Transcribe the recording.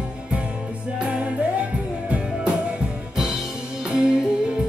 'Cause I'm beautiful.